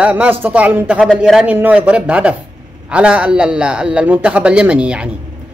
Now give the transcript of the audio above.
ما استطاع المنتخب الإيراني أنه يضرب هدف على المنتخب اليمني يعني.